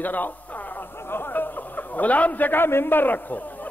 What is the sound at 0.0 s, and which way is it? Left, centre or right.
Speech, left.